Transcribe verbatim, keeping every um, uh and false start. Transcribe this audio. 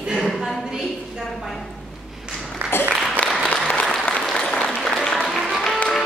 Андрей Горбань.